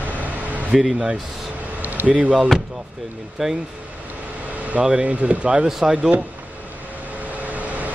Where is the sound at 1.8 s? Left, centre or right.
Right.